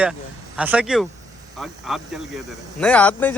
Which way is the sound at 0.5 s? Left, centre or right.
Centre.